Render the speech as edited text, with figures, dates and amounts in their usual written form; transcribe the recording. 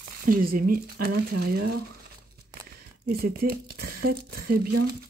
Je les ai mis à l'intérieur et c'était très très bien.